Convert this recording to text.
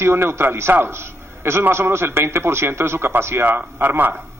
Sido neutralizados. Eso es más o menos el 20% de su capacidad armada.